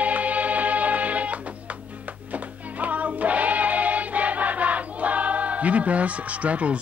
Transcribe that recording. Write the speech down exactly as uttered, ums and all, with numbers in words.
Kiribati straddles.